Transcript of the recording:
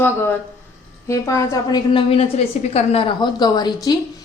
स्वागत. हे पहा, आपण एक नवीनच रेसिपी करणार आहोत गवारीची.